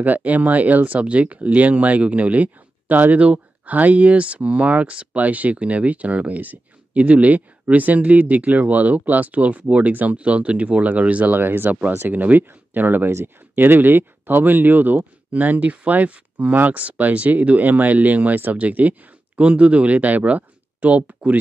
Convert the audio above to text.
Laga MIL subject Liangmai koi kena hoile tate tu highest marks paise koina bi janibole pai ase. Etu le recently declare hua tu class 12 board exam 2024 laga result laga hisab pra ase koina bi janibole pai ase. Yate hoile Thauben Leo tu 95 marks paise etu MIL Liangmai subject te, kuntu tu hoile tai pra top kuri.